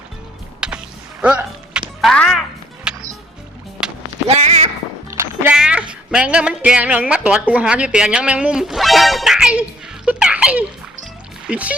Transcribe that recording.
เออ อ้า ยา ยาแมงเงยมันแกงเนี่ยมึงมาตรวจกูหาที่เตียงยังแมงมุมกูตายกูตาย ไอ้